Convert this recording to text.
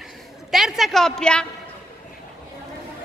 Terza coppia.